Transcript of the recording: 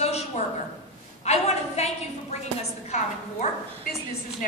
Social worker. I want to thank you for bringing us the Common Core. Business is never.